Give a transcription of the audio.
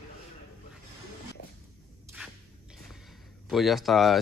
Pues ya está.